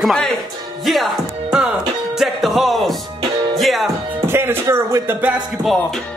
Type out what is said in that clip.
Come on. Hey, yeah, deck the halls. Yeah, canister with the basketball.